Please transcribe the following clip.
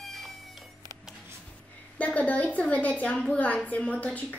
Dacă doriți să vedeți ambulanțe, motociclete,